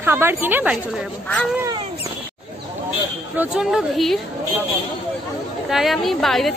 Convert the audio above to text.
খাবার কিনে বাড়ি চলে যাবো। প্রচন্ড ভিড়, তাই আমি বাইরে।